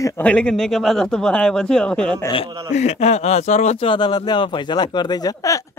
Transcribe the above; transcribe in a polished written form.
अहिलेको नेकपा जस्तो बनाएपछि अब सर्वोच्च अदालतले अब फैसला गर्दैछ।